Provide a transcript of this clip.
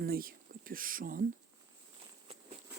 Капюшон.